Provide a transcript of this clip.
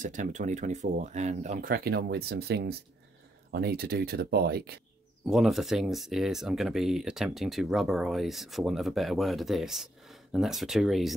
September 2024, and I'm cracking on with some things I need to do to the bike. One of the things is I'm going to be attempting to rubberize, for want of a better word, of this, and that's for two reasons.